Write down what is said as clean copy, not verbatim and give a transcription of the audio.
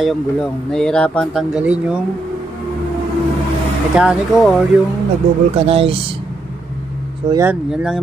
Yung gulong. Nahihirapan tanggalin yung mekaniko or yung nagbo-vulcanize. So yan lang.